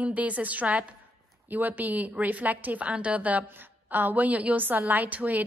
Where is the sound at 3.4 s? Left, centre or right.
Right.